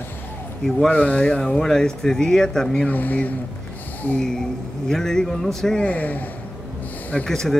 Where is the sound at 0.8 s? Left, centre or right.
Left.